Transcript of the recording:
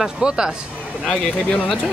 Las botas. Pues nada, ¿quieres que pida unos nachos?